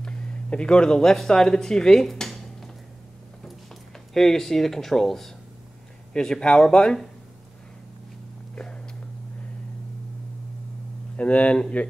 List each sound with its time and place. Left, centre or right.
0.0 s speech: centre
4.1 s speech: centre
8.5 s a sound: centre
11.1 s speech: centre